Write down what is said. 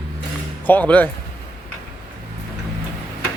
เคาะเข้าไปเลย